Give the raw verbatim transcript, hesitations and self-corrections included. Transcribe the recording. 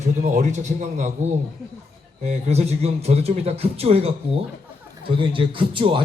저도 막 어릴 적 생각나고, 예, 그래서 지금 저도 좀 이따 급조해갖고 저도 이제 급조.